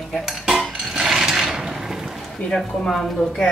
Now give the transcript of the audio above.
Mi raccomando che